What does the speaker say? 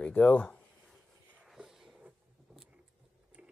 There we go.